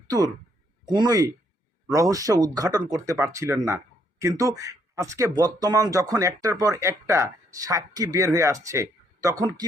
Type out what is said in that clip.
মৃত্যুর কোনোই রহস্য উদ্ঘাটন করতে পারছিলেন না। কিন্তু আজকে বর্তমান যখন একটার পর একটা সাক্ষী বের হয়ে আসছে, তখন কি